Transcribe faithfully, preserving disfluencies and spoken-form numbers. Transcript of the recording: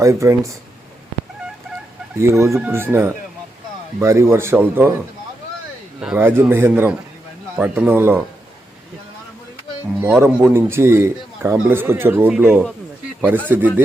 Hi friends, ఈరోజు కురిసిన భారీ వర్షాలతో రాజమహేంద్రం పట్టణంలో మోరంపూడి నుంచి కాంప్లెక్స్కి వచ్చే రోడ్లో పరిస్థితి ఇది.